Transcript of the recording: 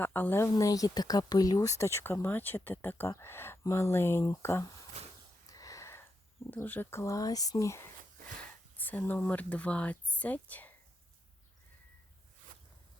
Але в неї така пелюсточка, бачите, така маленька. Дуже класні. Це номер 20.